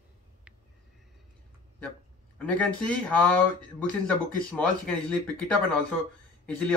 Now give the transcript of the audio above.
Yep. And you can see how, since the book is small, she can easily pick it up and also easily